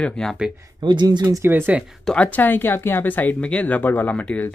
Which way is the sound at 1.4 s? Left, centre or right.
Right.